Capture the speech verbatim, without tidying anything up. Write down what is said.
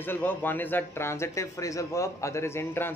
Verb. One is a transitive phrasal verb, other is intransitive.